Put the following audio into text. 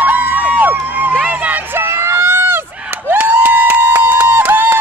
There you go, Charles! Woo!